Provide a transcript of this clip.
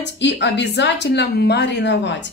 И обязательно мариновать.